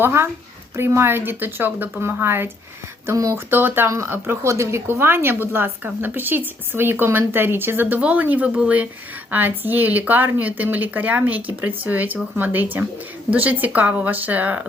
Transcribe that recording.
Приймають діточок, допомагають. Тому хто там проходив лікування, будь ласка, напишіть свої коментарі, чи задоволені ви були цією лікарнею, тими лікарями, які працюють в Охматдиті. Дуже цікаво ваша.